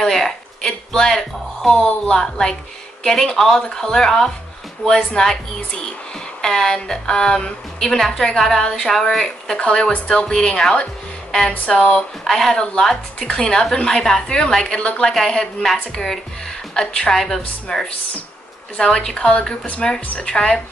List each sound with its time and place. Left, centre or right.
0.0 s a woman's voice: centre
10.3 s a woman's voice: centre
12.3 s a woman's voice: centre
15.1 s a woman's voice: centre